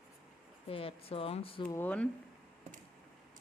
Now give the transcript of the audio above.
820